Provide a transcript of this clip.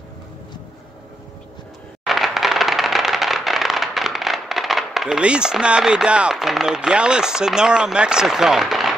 Feliz Navidad from Nogales, Sonora, Mexico.